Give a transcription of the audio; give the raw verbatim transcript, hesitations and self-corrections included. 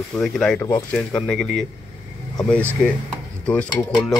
दोस्तों देखिए, lighter box change करने के लिए हमें इसके दो स्क्रू खोलने।